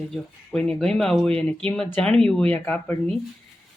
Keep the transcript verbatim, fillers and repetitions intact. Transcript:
જો કોઈને ગમ્યા હોય અને કિંમત જાણવી હોય આ કાપડની.